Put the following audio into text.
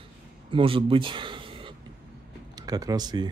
Может быть, как раз и